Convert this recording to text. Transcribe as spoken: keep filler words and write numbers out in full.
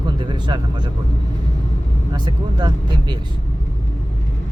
Секунди вирішальна може бути. А секунда тим більше.